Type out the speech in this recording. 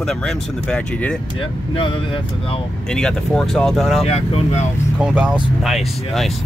Them rims from the factory, did it? Yeah. No, that's all. And you got the forks all done up? Yeah, cone valves. Cone valves? Nice, nice.